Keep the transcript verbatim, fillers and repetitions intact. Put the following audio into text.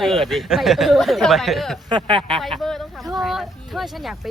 ออดิ ไบเออร์ ไฟเบอร์ไฟเบอร์ต้อง เธอ ทำขายนะพี่ เธอฉันอยากไป